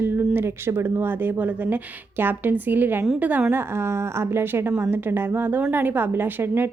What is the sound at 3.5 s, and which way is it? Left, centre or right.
A woman's voice, right.